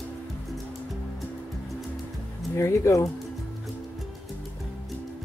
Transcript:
There you go.